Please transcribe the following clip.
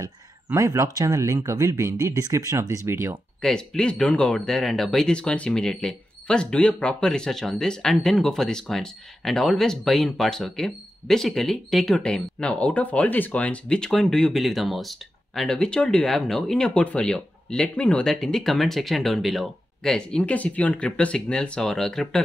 My vlog channel link will be in the description of this video. Guys, please don't go out there and buy these coins immediately. First, do your proper research on this and then go for these coins. And always buy in parts, okay? Basically, take your time. Now, out of all these coins, which coin do you believe the most? And which all do you have now in your portfolio? Let me know that in the comment section down below. Guys, in case if you want crypto signals or crypto